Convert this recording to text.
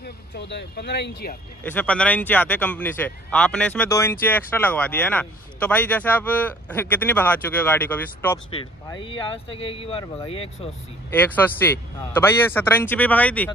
14-15 इंची आते हैं। इसमें 15 इंची आते हैं कंपनी से। आपने इसमें 2 इंची एक्स्ट्रा लगवा दिया है ना। तो भाई जैसे आप कितनी भगा चुके हो गाड़ी को अभी टॉप स्पीड? भाई आज तक एक ही बार भगाई है, 180। 180। हाँ। तो भाई ये 17 इंची भी भगाई थी?